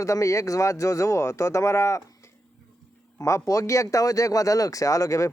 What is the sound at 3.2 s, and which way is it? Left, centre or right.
Speech, left.